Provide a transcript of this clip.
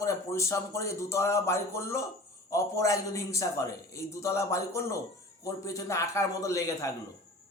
পরিশ্রম করে যে দুতলা বাড়ি করলো, অপর একজন হিংসা করে, এই দুতলা বাড়ি করলো, ওর পেছনে আঠার মতো লেগে থাকলো।